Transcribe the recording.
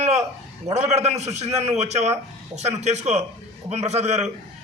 గొడవలు పెడతాను సృష్టించాను నువ్వు వచ్చావా? ఒకసారి నువ్వు తెలుసుకో కుప్పం ప్రసాద్ గారు.